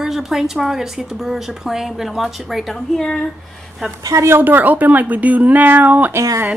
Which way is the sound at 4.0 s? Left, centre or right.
Right.